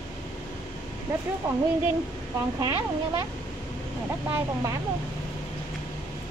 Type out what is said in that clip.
Lớp trước còn nguyên zin, còn khá luôn nha bác. Đất đai còn bám luôn.